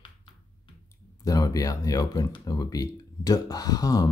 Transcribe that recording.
Then I would be out in the open. It would be dumb.